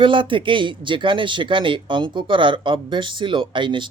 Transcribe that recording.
ছোটবেলা থেকেই যেখানে সেখানে অঙ্ক করার অভ্যেস ছিল।